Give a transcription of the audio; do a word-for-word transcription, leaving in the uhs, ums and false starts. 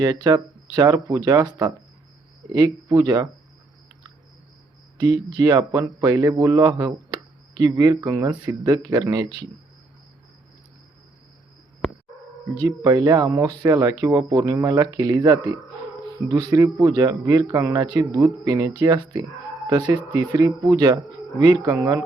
याच्यात चार पूजा असतात. एक पूजा ती जी आपण पहिले बोललो आहोत की वीर कंगन सिद्ध करण्याची, जी पहिल्या अमावस्याला किंवा पौर्णिमेला केली जाते. दुसरी पूजा वीर कंगनाची दूध पिण्याची असते. तसेच तिसरी पूजा वीर कंगन.